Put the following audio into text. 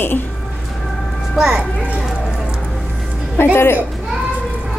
What? I thought it.